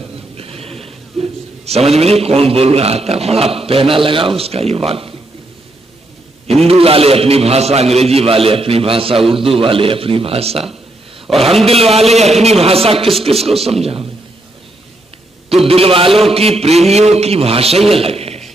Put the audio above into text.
समझ में नहीं कौन बोल रहा था, बड़ा पैना लगा उसका ये वाक्य। हिंदू वाले अपनी भाषा, अंग्रेजी वाले अपनी भाषा, उर्दू वाले अपनी भाषा, और हम दिल वाले अपनी भाषा किस किस को समझावें। तो दिल वालों की, प्रेमियों की भाषा ही अलग है।